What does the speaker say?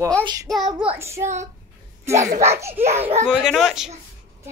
Watch. Let's go watch What are we going to watch?